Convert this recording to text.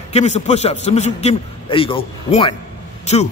Give me some push-ups. Give me, there you go. 1, 2.